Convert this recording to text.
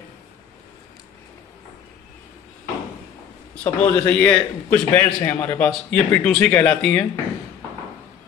Suppose जैसे ये कुछ बेल्ट्स हैं हमारे पास, ये P2C कहलाती हैं।